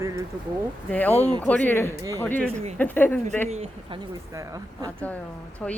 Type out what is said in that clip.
두고 네, 어우, 거리를 조심히, 예, 조심히, 거리를 둬야 되는데. 조심히 다니고 있어요. 맞아요. 저희.